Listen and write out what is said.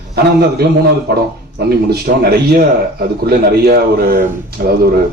ஆனா வந்து அதுக்குள்ள மூணாவது படம் பண்ணி முடிச்சிட்டோம். நிறைய அதுக்குள்ள நிறைய ஒரு அதாவது ஒரு.